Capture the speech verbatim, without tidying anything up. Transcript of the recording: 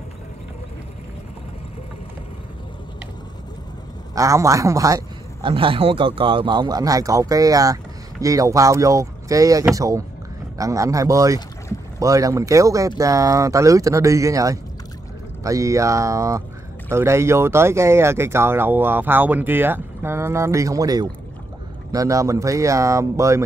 À không phải không phải, anh hai không có cờ cờ mà ông anh hai cột cái uh, dây đầu phao vô cái cái xuồng, đặng anh hai bơi bơi đặng mình kéo cái uh, tay lưới cho nó đi cả nhà ơi. Tại vì uh, từ đây vô tới cái cây cờ đầu phao bên kia á, nó, nó đi không có đều, nên uh, mình phải uh, bơi mình.